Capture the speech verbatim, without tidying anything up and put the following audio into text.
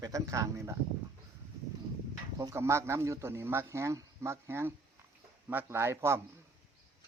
ไปทั้งข้างนี่แหละ ผมก็มักน้ำอยู่ตัวนี้มักแห้งมักแห้ง มักหลายพร้อม